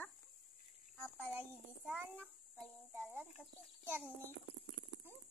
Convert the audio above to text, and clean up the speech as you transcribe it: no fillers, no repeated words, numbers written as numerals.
Apalagi di sana paling dalam tapi jernih.